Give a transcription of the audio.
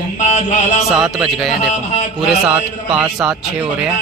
7 बज गए हैं, देखो पूरे 7, 5, 7, 6 हो रहे हैं।